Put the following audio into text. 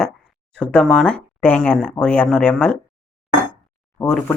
சுத்தமான தேங்காய் எண்ணெய் ஒரு 200 ml, ஒரு பிடி.